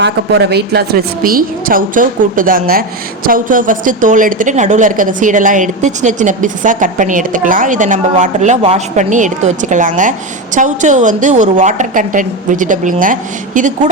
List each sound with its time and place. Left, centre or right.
0.0 s a woman's voice: right